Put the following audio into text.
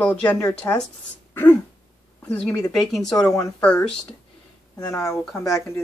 Gender tests. This is going to be the baking soda one first, and then I will come back and do